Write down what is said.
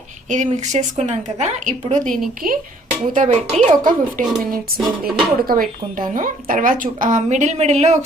ఇది మిక్స్ చేసుకున్నాం కదా, ఇప్పుడు దీనికి మూత పెట్టి ఒక 15 మినిట్స్ నేను దీన్ని ఉడకబెట్టుకుంటాను. తర్వాత మిడిల్లో.